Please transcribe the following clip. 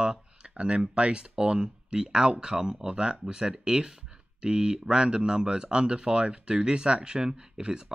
And then based on the outcome of that, we said if the random number is under 5, do this action. If it's